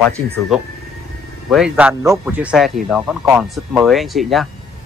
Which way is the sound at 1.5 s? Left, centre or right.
Centre.